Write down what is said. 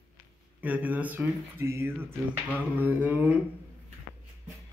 Ela fez uma surpresa, tem uns balão.